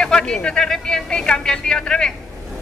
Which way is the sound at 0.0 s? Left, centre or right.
Centre.